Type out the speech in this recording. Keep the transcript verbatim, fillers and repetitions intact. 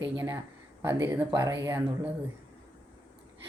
ഇങ്ങനെ വന്നിരുന്ന് പറയുക എന്നുള്ളത്.